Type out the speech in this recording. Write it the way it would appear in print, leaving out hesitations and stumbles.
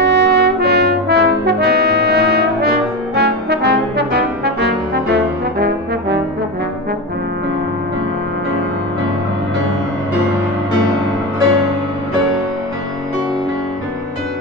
(no speech)